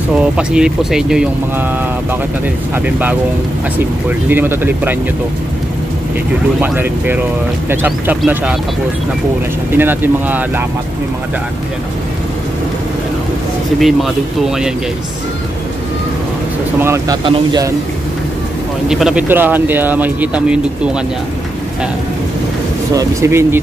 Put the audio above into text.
So pasilip ko sa inyo yung mga bakit natin sabing bagong assemble. Hindi naman totally brand new to. Medyo luma na rin pero na-chop-chop na siya tapos napuno na siya. Tingnan natin mga lamat, may mga daan. Ayan o. Ayan o. Sabihin mga dugtungan yan guys. So sa mga nagtatanong dyan, oh, hindi pa napinturahan kaya makikita mo yung dugtungan niya. Ayan. So ibig sabihin dito.